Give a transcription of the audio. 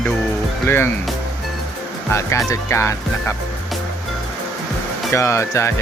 ดูเรื่อง การจัดการนะครับ ก็จะเห็น